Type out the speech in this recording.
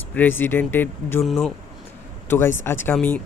প্রেসিডেন্টের জন্য। তো গাইস, আজকে আমি